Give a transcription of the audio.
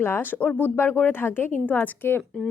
Class, ওর বুধবার করে থাকে, কিন্তু আজকে।